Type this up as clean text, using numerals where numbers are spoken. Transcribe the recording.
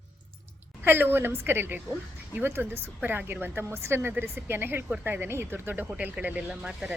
Hello, ನಮಸ್ಕಾರ ಎಲ್ರಿಗೂ. ಇವತ್ತೊಂದು ಸೂಪರ್ ಆಗಿರುವಂಥ ಮೊಸರನ್ನದ ರೆಸಿಪಿಯನ್ನು ಹೇಳ್ಕೊಡ್ತಾ ಇದ್ದೇನೆ. ಈ ದೊಡ್ಡ ದೊಡ್ಡ ಹೋಟೆಲ್ಗಳಲ್ಲೆಲ್ಲ ಮಾಡ್ತಾರೆ.